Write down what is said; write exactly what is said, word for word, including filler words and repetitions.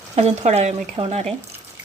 अजून थोडा वेळ मी ठेवणार आहे.